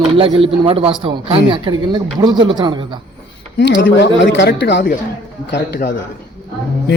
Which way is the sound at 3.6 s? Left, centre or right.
Left.